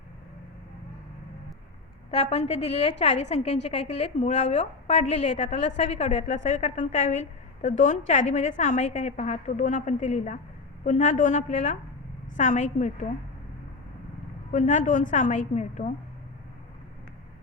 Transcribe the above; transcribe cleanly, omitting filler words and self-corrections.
तर आपण ते दिलेल्या चारही संख्यांचे काय केले आहेत? मूळ अवयव पाडलेले आहेत. आता लसावी काढूयात. लसावी करताना काय होईल? तर 2 चारीमध्ये सामायिक आहे पहा, तो 2 आपण ते लिहिला. पुन्हा 2 आपल्याला सामायिक मिळतो, पुन्हा 2 सामायिक मिळतो.